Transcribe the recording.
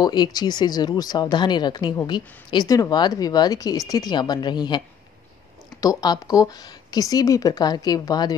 एक चीज़ से ज़रूर सावधानी रखनी होगी। इस दिन वाद विवाद की स्थितियां बन रही हैं, तो आपको किसी भी प्रकार के वाद